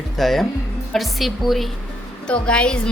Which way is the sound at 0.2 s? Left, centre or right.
Centre.